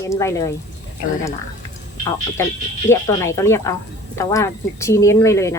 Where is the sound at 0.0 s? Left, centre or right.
Centre.